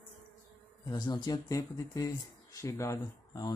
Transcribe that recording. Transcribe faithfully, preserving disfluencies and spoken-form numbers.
Elas não tinham tempo de ter chegado aonde.